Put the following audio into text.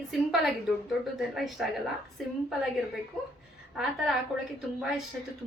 ಸಿಂಪಲಾಗಿ, ದೊಡ್ಡ ದೊಡ್ಡದೆಲ್ಲ ಇಷ್ಟ ಆಗಲ್ಲ, ಸಿಂಪಲಾಗಿರಬೇಕು. ಆ ಥರ ಹಾಕೊಳ್ಳೋಕ್ಕೆ ತುಂಬ ಇಷ್ಟ ಆಯಿತು.